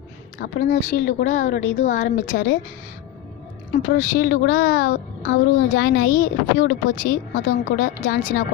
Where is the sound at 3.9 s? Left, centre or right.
Left.